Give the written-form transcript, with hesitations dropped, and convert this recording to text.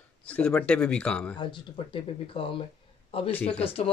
इसके दुपट्टे पे भी काम है। हाँ जी, दुपट्टे पे भी काम है। अब इसमें कस्टमर।